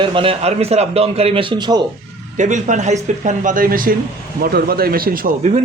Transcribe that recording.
মানে armature up ডাউনকারী machine সহ, table fan, high speed fan বাদাই machine, motor বাদাই machine সহ বিভিন্ন।